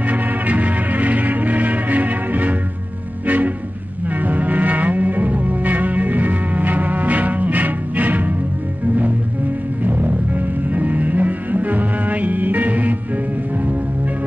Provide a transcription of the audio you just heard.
หนาวน้ำค้าง